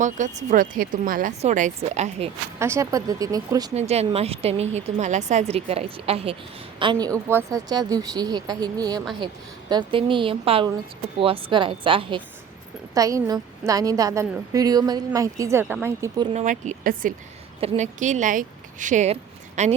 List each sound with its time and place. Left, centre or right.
0.0 s speech: right
2.6 s a woman's voice: centre
3.8 s a woman's voice: right
16.3 s speech: right